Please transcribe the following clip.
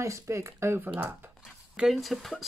Nice big overlap. I'm going to put